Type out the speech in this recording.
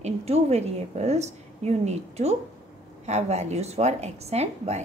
In two variables you need to have values for x and y.